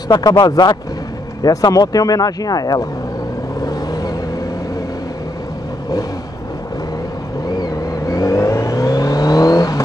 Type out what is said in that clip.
Da Kawasaki. Essa moto tem homenagem a ela.